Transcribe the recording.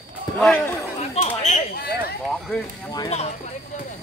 Được.